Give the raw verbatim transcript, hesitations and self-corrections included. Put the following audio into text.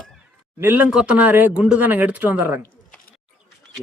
நெல்லும் கொத்தனாரு குண்டு தான் நாங்கள் எடுத்துட்டு வந்துடுறேங்க.